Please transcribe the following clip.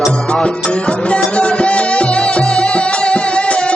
হাতে।